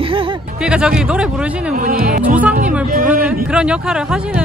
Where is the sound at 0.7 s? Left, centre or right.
Centre.